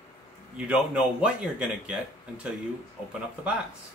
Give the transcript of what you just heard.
You don't know what you're going to get until you open up the box.